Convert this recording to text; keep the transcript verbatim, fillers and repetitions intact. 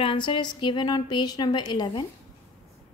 Answer is given on page number eleven.